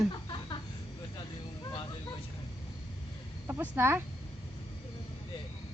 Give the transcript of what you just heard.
Masyado yung muscle ko dyan. Tapos na? Hindi.